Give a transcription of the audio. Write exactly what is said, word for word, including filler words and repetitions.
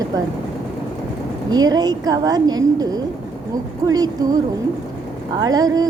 பாரு. இரைகவர் நெண்டு முக்குழி தூரும் அலறு.